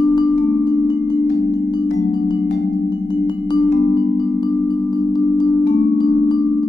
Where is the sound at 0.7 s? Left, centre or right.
Centre.